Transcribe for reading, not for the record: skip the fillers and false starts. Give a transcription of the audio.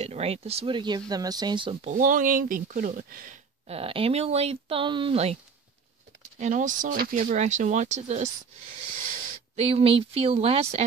Right? This would give them a sense of belonging. They could emulate them, like, and also if you ever actually watch this, they may feel less.